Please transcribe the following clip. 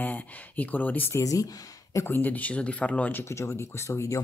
I colori stesi, e quindi ho deciso di farlo oggi che giovedì questo video.